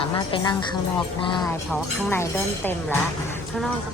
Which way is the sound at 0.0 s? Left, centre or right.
Centre.